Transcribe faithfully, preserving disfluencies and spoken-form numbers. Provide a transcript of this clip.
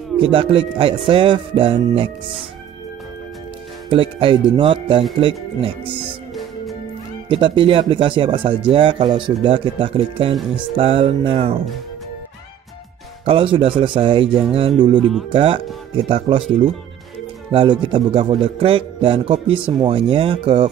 Kita klik I accept dan next. Klik I do not dan klik next. Kita pilih aplikasi apa saja. Kalau sudah, kita klikkan install now. Kalau sudah selesai, jangan dulu dibuka, kita close dulu. Lalu kita buka folder crack dan copy semuanya ke.